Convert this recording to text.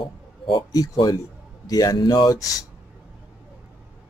Or equally, they are not.